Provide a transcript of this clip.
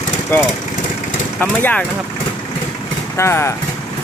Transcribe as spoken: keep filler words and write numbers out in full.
ก็ ทำไม่ยากนะครับ ถ้า